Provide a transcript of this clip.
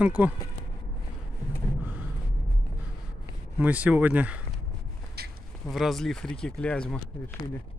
Мы сегодня в разлив реки Клязьма решили.